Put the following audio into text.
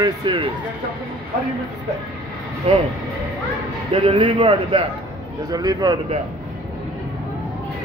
Very serious. How do you move the spec? Oh, there's a lever at the back. There's a lever at the back.